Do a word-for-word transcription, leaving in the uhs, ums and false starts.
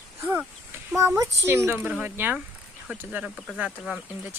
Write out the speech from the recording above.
Мамо, Всім доброго дня! Хочу зараз показати вам індича.